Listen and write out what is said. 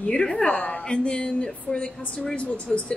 Beautiful. Yeah. And then for the customers, we'll toast it.